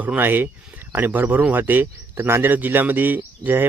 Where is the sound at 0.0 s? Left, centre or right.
Right.